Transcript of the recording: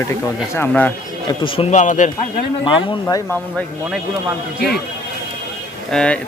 কেমন যাচ্ছে আমরা একটু শুনবো আমাদের মামুন ভাই। মামুন ভাই অনেকগুলো মাল কিনছে।